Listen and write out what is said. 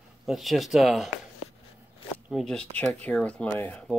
Let's just, let me just check here with my